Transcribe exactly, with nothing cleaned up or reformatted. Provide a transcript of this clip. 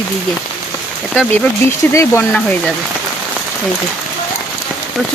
দিকে এটা এবার বৃষ্টিতেই বন্যা হয়ে যাবে। এই যে।